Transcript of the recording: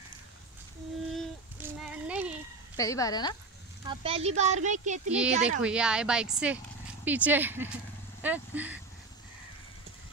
नहीं, पहली बार है ना? हाँ, पहली बार मैं खेत में। ये देखो, ये आए बाइक से पीछे।